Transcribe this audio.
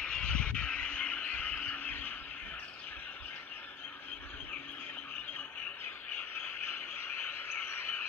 (no speech)